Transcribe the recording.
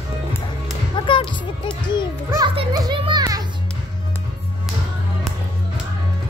А как цветоки? Просто нажимай!